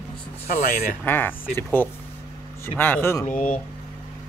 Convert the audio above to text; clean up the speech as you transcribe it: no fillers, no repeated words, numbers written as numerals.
เท่าไหร่เนี่ย 15 16 15ครึ่ง โล